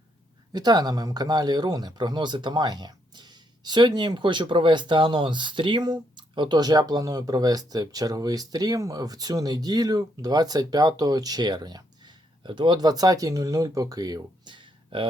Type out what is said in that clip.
Вітаю на моєму каналі Руни, прогнози та магія. Сьогодні хочу провести анонс стріму. Отож, я планую провести черговий стрім в цю неділю, 25 червня, о 20:00 по Києву.